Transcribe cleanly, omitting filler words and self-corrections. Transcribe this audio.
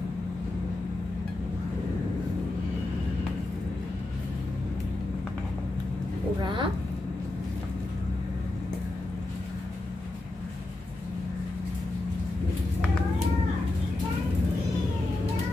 보라.